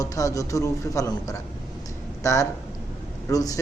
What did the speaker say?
যথাযথরূপে পালন করা, তার রুলস।